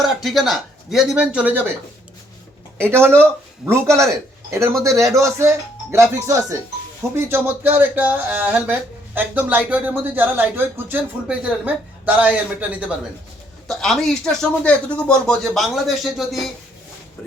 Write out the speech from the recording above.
আর ঠিকানা দিয়ে দিবেন, চলে যাবে। এটা হলো ব্লু কালারের, এটার মধ্যে রেডও আছে, গ্রাফিক্সও আছে। খুবই চমৎকার একটা হেলমেট, একদম লাইট ওয়েটের মধ্যে। যারা লাইট ওয়েট খুঁজছেন ফুল পেজের হেলমেট, তারা এই হেলমেটটা নিতে পারবেন। তো আমি স্টার সম্বন্ধে এতটুকু বলবো যে বাংলাদেশে যদি